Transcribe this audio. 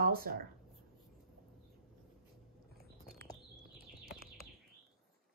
Ulcer.